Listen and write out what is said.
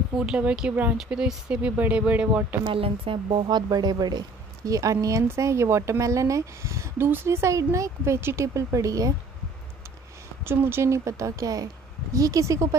Food lover की branch पे तो इससे भी बड़े बड़े वाटरमेलन्स हैं, बहुत बड़े बड़े। ये अनियंस हैं, ये वाटरमेलन है। दूसरी साइड ना एक वेजिटेबल पड़ी है जो मुझे नहीं पता क्या है। ये किसी को पता?